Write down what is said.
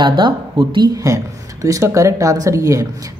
ज़्यादा होती हैं। तो इसका करेक्ट आंसर ये है।